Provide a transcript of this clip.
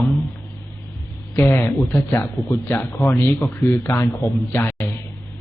แก้อุทธัจจะกุกุจจะข้อนี้ก็คือการข่มใจ